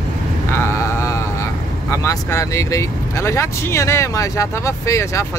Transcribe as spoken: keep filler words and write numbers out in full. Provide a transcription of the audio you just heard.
A, a máscara negra aí. Ela já tinha, né? Mas já tava feia já.